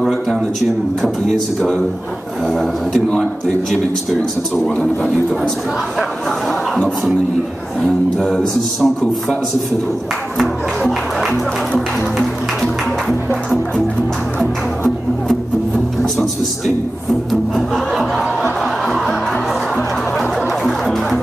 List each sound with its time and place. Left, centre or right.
1.0 s music: centre
2.4 s a man's voice: centre
4.6 s a man's voice: centre
7.8 s a man's voice: centre
16.0 s music: centre
20.2 s music: centre